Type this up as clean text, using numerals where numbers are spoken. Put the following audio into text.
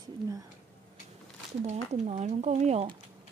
Tus ntawd tus no zoo nkauj yom.